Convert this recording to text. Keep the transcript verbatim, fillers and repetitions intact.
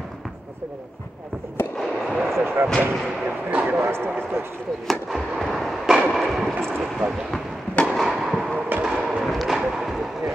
Prawda, nie, nie, nie.